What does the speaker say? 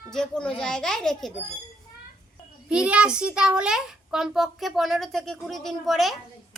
যে কোনো জায়গায় রেখে দেব। ফিরে আসছি তাহলে কমপক্ষে 15 থেকে 20 দিন পরে।